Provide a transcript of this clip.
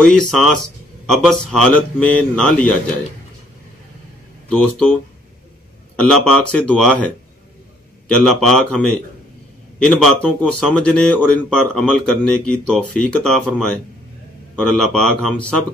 कोई सांस अबस हालत में ना लिया जाए। दोस्तों, अल्लाह पाक से दुआ है कि अल्लाह पाक हमें इन बातों को समझने और इन पर अमल करने की तौफीक अता फरमाए और अल्लाह पाक हम सब।